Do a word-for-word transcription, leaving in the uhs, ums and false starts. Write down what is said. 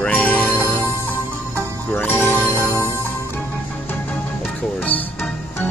Graham, Graham, of course.